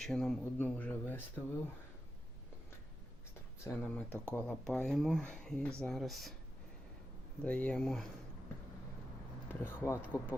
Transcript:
Чином одну вже виставив. Струбцинами тако лапаємо і зараз даємо прихватку по.